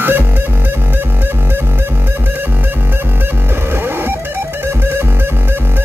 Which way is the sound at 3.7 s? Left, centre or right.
Right.